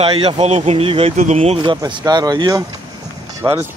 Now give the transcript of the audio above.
Aí já falou comigo aí, todo mundo já pescaram aí, ó. Vários.